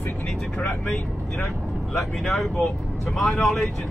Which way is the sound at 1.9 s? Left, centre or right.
Centre.